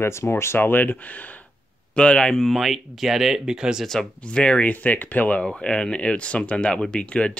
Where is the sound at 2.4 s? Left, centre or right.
Centre.